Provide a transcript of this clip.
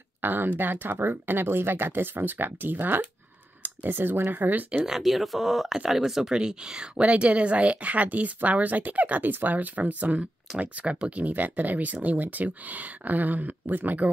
bag topper, and I believe I got this from Scrapdiva. This is one of hers. Isn't that beautiful? I thought it was so pretty. What I did is I had these flowers. I think I got these flowers from some like scrapbooking event that I recently went to with my girl.